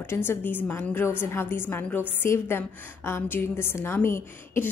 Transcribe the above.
Importance of these mangroves and how these mangroves saved them during the tsunami. It